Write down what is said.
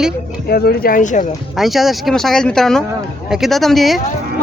या जोडीचे 80,000. 80,000 किंमत सांगायला मित्रांनो. किती दातामध्ये हे?